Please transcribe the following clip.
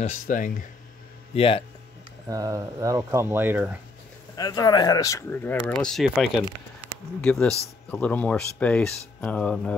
This thing yet. That'll come later. I thought I had a screwdriver. Let's see if I can give this a little more space. Oh no.